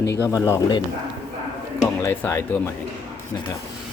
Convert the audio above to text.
นี้ก็มาลองเล่น กล้องไร้สายตัวใหม่นะครับ